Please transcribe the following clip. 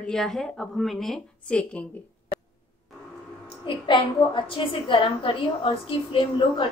लिया है। अब हम इन्हें सेकेंगे। एक पैन को अच्छे से गर्म करिए और इसकी फ्लेम लो।